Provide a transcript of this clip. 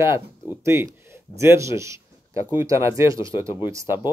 Ты держишь какую-то надежду, что это будет с тобой.